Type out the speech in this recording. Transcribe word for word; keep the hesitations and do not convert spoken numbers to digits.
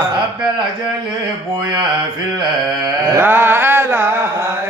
A bɛɛ lajɛlen bonya filɛ. La ilaha.